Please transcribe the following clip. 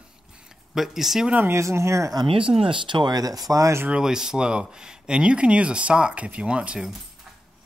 But you see what I'm using here? I'm using this toy that flies really slow. And you can use a sock if you want to.